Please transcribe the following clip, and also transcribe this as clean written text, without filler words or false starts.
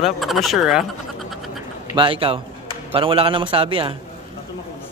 Masarap, masarap. Ba, ikaw? Parang wala ka na masabi ah.